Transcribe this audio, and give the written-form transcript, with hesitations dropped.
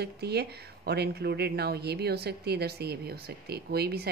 सकती है और इंक्लूडेड ना हो ये भी हो सकती है, इधर से ये भी हो सकती है, कोई भी।